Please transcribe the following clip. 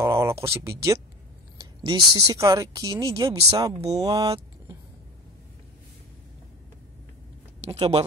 Seolah-olah kursi pijit. Di sisi kaki ini dia bisa buat ini kayak buat.